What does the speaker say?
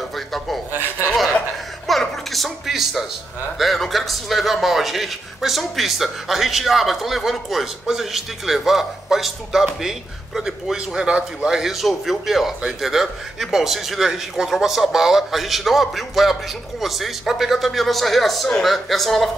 Eu falei, tá bom. Mano, porque são pistas, né? Não quero que vocês levem a mal a gente, mas são pistas. A gente, mas estão levando coisa. Mas a gente tem que levar pra estudar bem, pra depois o Renato ir lá e resolver o BO, tá entendendo? E bom, vocês viram, a gente encontrou uma mala, a gente não abriu, vai abrir junto com vocês pra pegar também a nossa reação, né? Essa mala ficou